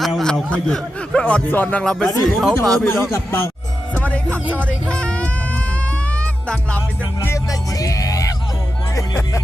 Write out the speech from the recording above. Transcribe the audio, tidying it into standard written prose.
แล้วเราก็หยุด ค่อยอ่อนสอนนางรำไปสี่เขามาพี่น้อง กับเบา สวัสดีครับ สวัสดีครับ นางรำมีแต่ยิ้มแต่ยิ้ม เข้ามาบริเวณ